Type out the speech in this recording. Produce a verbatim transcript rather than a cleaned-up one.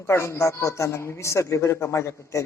काढून दाखवताना मी विसरले बरं का, माझ्याकडे त्या.